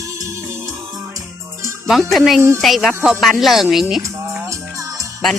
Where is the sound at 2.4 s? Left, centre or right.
Right.